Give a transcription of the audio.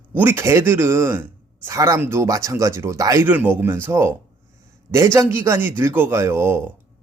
우리 개들은 사람도 마찬가지로 나이를 먹으면서 내장기관이 늙어가요.